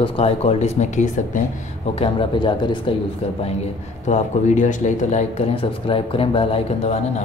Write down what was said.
उसको high quality इसमें खींच सकते हैं, वो कैमरा पे जाकर इसका यूज़ कर पाएंगे। तो आपको वीडियो अच्छी लगी तो लाइक करें, सब्सक्राइब करें, बेल आइकन दबाना ना।